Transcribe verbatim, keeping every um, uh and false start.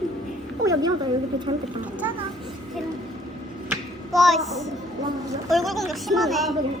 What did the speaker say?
어, 야, 미안하다. 여기 되게 잘못했다. 괜찮아. 와, 씨. 얼굴 공격 심하네.